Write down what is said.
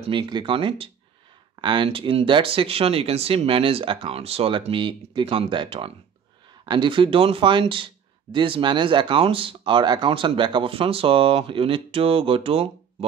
Let me click on it, and in that section you can see manage account. So let me click on that one. And if you don't find this manage accounts or accounts and backup option, so you need to go to